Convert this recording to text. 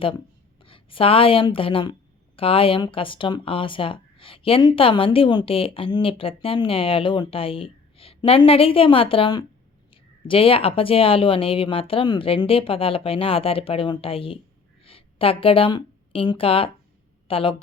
సాయం ధనం, కాయం కష్టం ఆశ. ఎంతమంది ఉంటే అన్ని ప్రత్యామ్నాయాలు ఉంటాయి. నన్ను అడిగితే మాత్రం జయ అపజయాలు అనేవి మాత్రం రెండే పదాలపైన ఆధారపడి ఉంటాయి. తగ్గడం ఇంకా తలొగ్గడం.